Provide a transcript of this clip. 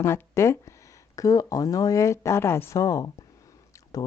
때 그 언어에 따라서 또.